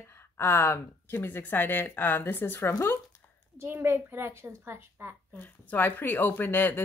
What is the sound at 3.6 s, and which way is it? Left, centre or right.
Speech, right.